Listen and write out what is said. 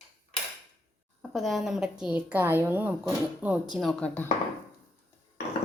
അപ്പോൾ അതാ നമ്മുടെ കേക്കായോ എന്ന് നമുക്കൊന്ന് നോക്കി നോക്കാം കേട്ടോ.